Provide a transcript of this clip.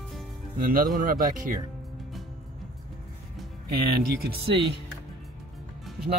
And another one right back here. And you can see there's not